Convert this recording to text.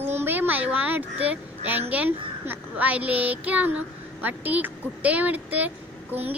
കൂമ്പയും മരുവാണെടുത്ത് രംഗൻ വയലിലേക്ക് നടന്നു. വട്ടി കുട്ടയും എടുത്ത് കുങ്കി.